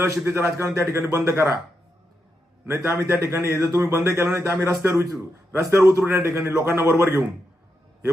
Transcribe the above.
दहशतीचं राजकारण त्या ठिकाणी बंद करा, नाही तर आम्ही त्या ठिकाणी जर तुम्ही बंद केलं नाही तर आम्ही रस्त्यावर उतरू त्या ठिकाणी लोकांना बरोबर घेऊन.